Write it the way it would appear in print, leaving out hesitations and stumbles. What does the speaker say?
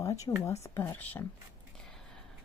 Бачу вас першим.